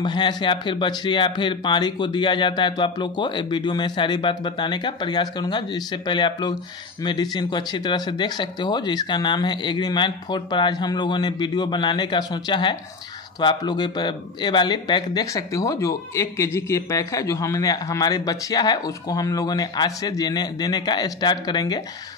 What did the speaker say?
भैंस या फिर बछड़ी या फिर पाड़ी को दिया जाता है। तो आप लोग को ये वीडियो में सारी बात बताने का प्रयास करूंगा। जिससे पहले आप लोग मेडिसिन को अच्छी तरह से देख सकते हो, जिसका नाम है एग्रीमाइंड फोर्ट पर आज हम लोगों ने वीडियो बनाने का सोचा है। तो आप लोग ये वाले पैक देख सकते हो, जो 1 kg के पैक है, जो हमने हमारे बच्चिया है उसको हम लोगों ने आज से देने का स्टार्ट करेंगे।